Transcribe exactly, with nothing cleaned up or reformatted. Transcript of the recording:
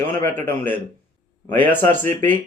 చెవున పెట్టడం లేదు. వైఎస్ఆర్సీపీ.